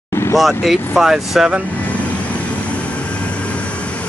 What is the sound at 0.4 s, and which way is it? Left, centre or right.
Speech, centre.